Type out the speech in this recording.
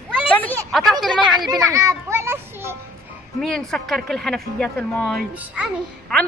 ولا شيء. قطعت المي عن البناية. ولا شيء. مين سكر كل حنفيات المي؟ مش أنا. عم.